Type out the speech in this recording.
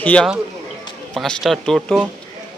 হিয়া, 5টা টোটো।